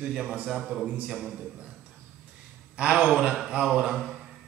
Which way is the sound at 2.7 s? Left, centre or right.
Centre.